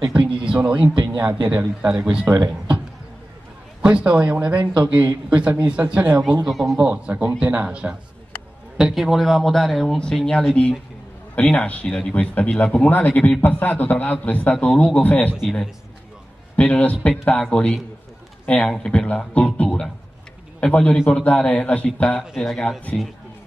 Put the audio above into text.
E quindi si sono impegnati a realizzare questo evento. Questo è un evento che questa amministrazione ha voluto con forza, con tenacia, perché volevamo dare un segnale di rinascita di questa villa comunale che per il passato tra l'altro è stato luogo fertile per spettacoli e anche per la cultura. E voglio ricordare la città dei ragazzi.